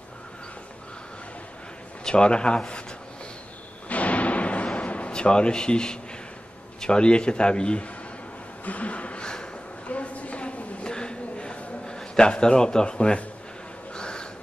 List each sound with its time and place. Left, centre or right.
2.0 s a man's voice: left
3.9 s music: left
4.7 s a sound: left
5.1 s a man's voice: left
8.6 s speech: left
9.2 s a sound: left